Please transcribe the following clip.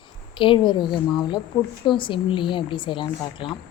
கேழ்வரகு மாவில் புட்டும் சிம்லியும் எப்படி செய்யலான்னு பார்க்கலாம்.